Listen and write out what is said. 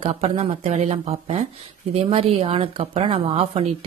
அப்புறம் தான் மற்ற வேலையெல்லாம் பார்ப்பேன். இதே மாதிரி ஆனதுக்கப்புறம் நம்ம ஆஃப் பண்ணிட்டு.